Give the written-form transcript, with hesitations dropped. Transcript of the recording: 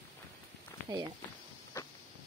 Ayan.